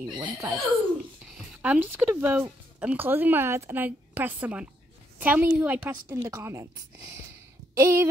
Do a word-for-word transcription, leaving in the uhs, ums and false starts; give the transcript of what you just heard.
One five. I'm just gonna vote. I'm closing my eyes and I press someone. Tell me who I pressed in the comments. Even.